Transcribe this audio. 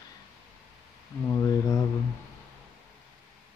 Moderado.